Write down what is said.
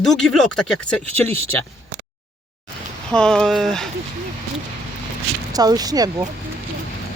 Długi vlog, tak jak chcieliście. O, cały w śniegu.